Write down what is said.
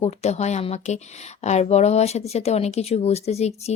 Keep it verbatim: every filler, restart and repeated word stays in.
করতে হয় আমাকে। আর বড় হওয়ার সাথে সাথে অনেক কিছু বুঝতে শিখছি।